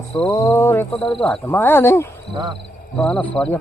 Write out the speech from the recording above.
સોર એક દાડો તો હાથમાં આયા ને તો આનો સોડિયા.